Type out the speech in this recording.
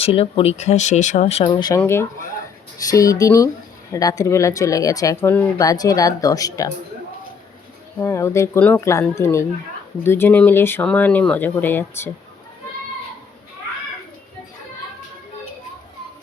ছিল, পরীক্ষা শেষ হওয়ার সঙ্গে সঙ্গে সেই দিনই রাতের বেলা চলে গেছে। এখন বাজে রাত 10টা। হ্যাঁ, ওদের কোনো ক্লান্তি নেই, দুজনে মিলে সমানে মজা করে যাচ্ছে।